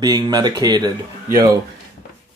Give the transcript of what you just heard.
Being medicated. Yo.